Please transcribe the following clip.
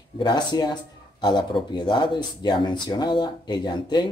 Gracias a las propiedades ya mencionadas, el llantén